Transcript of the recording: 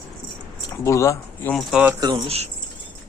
Burada yumurtalar kırılmış.